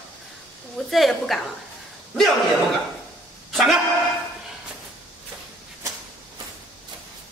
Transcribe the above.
我再也不敢了。谅你也不敢，闪开！